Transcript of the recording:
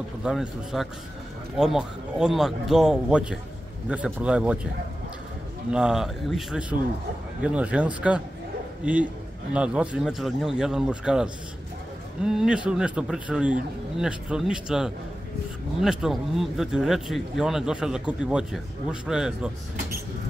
Prodavnicu Saks odmah do voće, gde se prodaje voće. Išli su jedna ženska i na 2-3 metra od nju jedan muškarac. Nisu nešto pričali, nešto, ništa, nešto dve, tri reči i ona je došla da kupi voće. Ušla je do